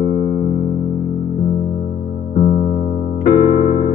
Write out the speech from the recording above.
(no speech)